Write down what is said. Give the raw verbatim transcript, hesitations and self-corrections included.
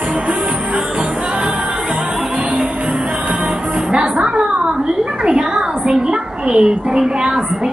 Das war noch lange nicht alles, denn gleich in der ersten.